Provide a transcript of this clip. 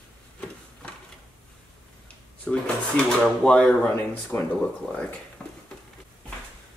So we can see what our wire running is going to look like.